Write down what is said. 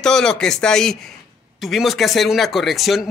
Todo lo que está ahí, tuvimos que hacer una corrección.